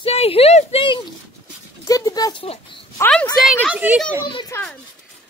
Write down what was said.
Say who thinks did the best flip? I'm saying it's Ethan. One more time.